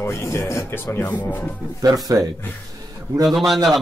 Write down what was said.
Noi che suoniamo. Perfetto. Una domanda alla